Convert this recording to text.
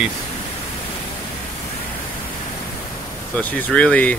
So she's really